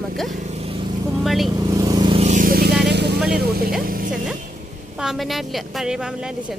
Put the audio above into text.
നമുക്ക് കുമളി, കുട്ടിക്കാനം കുമളി റൂട്ടിൽ ചെന്ന് പാമ്പനാറ്റിൽ, പഴയ പാമ്പനാറ്റിൽ ചെന്ന്.